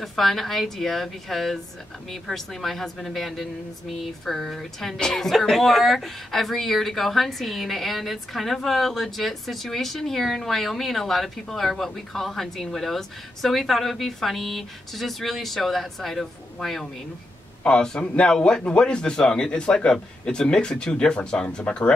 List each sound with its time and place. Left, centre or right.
0.0 s a woman's voice: centre
5.3 s speech: centre
17.6 s a man's voice: left